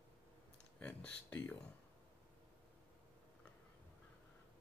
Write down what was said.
And steel.